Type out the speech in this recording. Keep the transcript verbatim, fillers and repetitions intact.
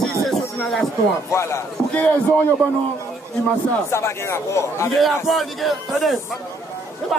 Si c'est soti nan ras nwa. Voilà. Pou ki rezon yo ban nou imaj sa? Sa pa gen rapò. Li gen rapò, li gen, tande.